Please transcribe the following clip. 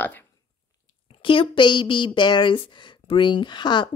Cute baby bears bring